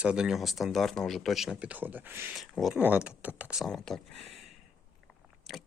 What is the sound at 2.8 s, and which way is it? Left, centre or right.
Speech, right.